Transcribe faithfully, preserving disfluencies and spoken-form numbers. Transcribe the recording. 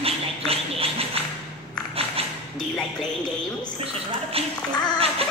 Do you like playing games? Do you like playing games? This is rather peaceful. Uh,